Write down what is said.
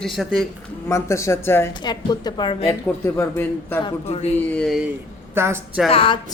সাথে মান্তাসা চায় অ্যাড করতে পারবেন। অ্যাড করতে পারবেন। তারপর যদি তাজ চায়। তাজ।